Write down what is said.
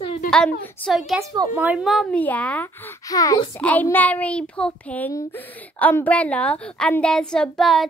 So guess what? My mum, yeah, has a Mary Poppins umbrella, and there's a bird.